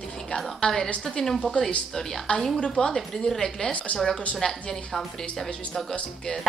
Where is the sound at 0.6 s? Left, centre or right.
Left.